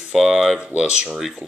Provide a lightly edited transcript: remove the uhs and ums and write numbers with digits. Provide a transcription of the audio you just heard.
5 less than or equal